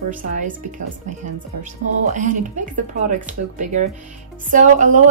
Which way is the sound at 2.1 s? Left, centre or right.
Right.